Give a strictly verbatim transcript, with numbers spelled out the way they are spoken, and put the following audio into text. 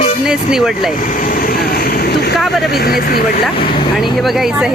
Business निवडलाय. तू का बरं business निवडला? आणि हे बघा, हिचं.